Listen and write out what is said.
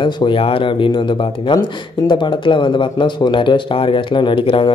So யார் அப்படின்னு வந்து பார்த்தீங்கன்னா இந்த படத்தில் வந்து பார்த்தீங்கன்னா ஸோ நிறைய ஸ்டார் கேஸ்ட்லாம் நடிக்கிறாங்க.